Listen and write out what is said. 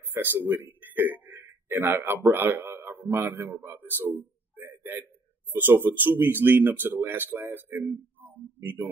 Professor Whitty, and I reminded him about this. So for 2 weeks leading up to the last class and me doing